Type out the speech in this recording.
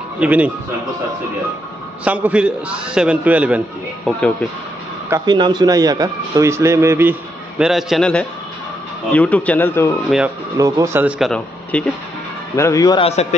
Evening. शाम को 7 से 11। शाम को फिर 7 to 11। Okay okay, काफ़ी नाम सुना है यहाँ का, तो इसलिए मैं भी, मेरा चैनल है यूट्यूब चैनल, तो मैं आप लोगों को सजेस्ट कर रहा हूँ, ठीक है। मेरा व्यूअर आ सकते।